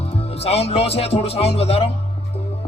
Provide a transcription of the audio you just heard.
Sound લો છે, થોડું sound વધારો.